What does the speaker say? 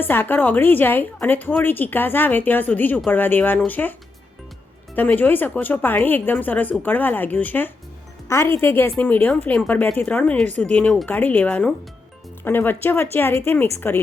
સાકર ઓગળી જાય અને થોડી ચિકાસ આવે ત્યાં સુધી જ ઉકળવા દેવાનું છે. તમે જોઈ શકો છો, પાણી એકદમ સરસ ઉકળવા લાગ્યું છે. આ રીતે ગેસની મીડિયમ ફ્લેમ પર 2થી 3 મિનિટ સુધી એને ઉકાળી લેવાનું અને વચ્ચે વચ્ચે આ રીતે મિક્સ કરી.